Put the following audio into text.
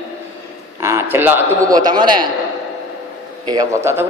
Ha, celak tu bubuh tangan dia. Eh Allah, tak tahu.